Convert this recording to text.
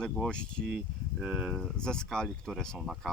Odległości ze skali, które są na